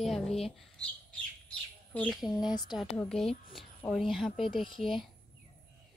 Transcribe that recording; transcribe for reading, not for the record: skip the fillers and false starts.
अभी फूल खिलने स्टार्ट हो गई। और यहाँ पे देखिए।